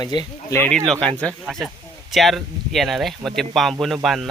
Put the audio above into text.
म्हणजे लेडीज लोकांचं असं चार येणार आहे. मग ते बांबून बांधणार.